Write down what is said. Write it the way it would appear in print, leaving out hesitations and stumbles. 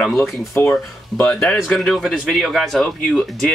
I'm looking for. But that is going to do it for this video, guys. I hope you did.